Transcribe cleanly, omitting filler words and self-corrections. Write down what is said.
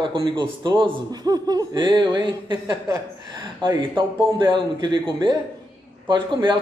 Ela come gostoso. Eu, hein? Aí, tá o pão dela, não queria comer? Pode comer. Ela.